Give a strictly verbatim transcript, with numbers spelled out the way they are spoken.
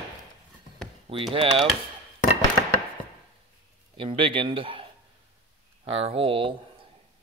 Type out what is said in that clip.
We have embiggened our hole.